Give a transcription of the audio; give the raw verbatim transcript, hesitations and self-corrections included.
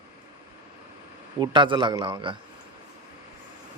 उठाचा लागला माका.